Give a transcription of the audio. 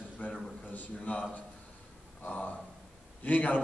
Is better because you're not, you ain't got to.